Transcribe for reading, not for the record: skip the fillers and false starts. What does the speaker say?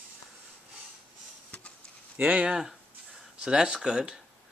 Yeah. So that's good.